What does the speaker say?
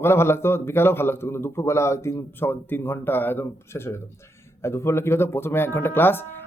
সকালে ভালো লাগতো, বিকালেও ভালো লাগতো, কিন্তু দুপুরবেলা 3 ঘন্টা একদম শেষ হয়ে যেত। আর দুপুরবেলা কী হতো, প্রথমে 1 ঘন্টা ক্লাস।